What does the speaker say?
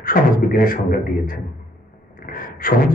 সমাজবিজ্ঞানের সংজ্ঞা দিয়েছেন। সমাজ।